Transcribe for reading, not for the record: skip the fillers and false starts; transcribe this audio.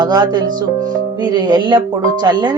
బాగా తెలుసు. వీరు ఎల్లప్పుడూ చల్లని